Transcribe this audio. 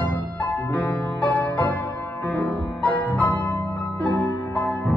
(no speech)